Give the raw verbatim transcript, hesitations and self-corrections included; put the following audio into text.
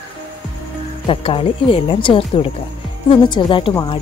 തക്കാളി ഇവയെല്ലാം ചേർത്ത് കൊടുക്കുക. ഇതൊന്ന് ചെറുതായിട്ട് വാടി.